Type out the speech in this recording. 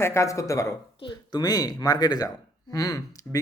এক কাজ করতে পারো। কি? তুমি মার্কেটে যাও।